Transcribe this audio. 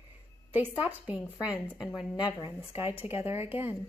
They stopped being friends and were never in the sky together again.